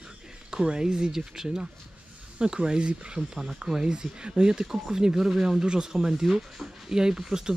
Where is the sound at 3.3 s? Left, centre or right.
Centre.